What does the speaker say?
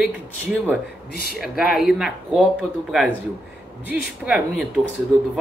Perspectiva de chegar aí na Copa do Brasil. Diz pra mim, torcedor do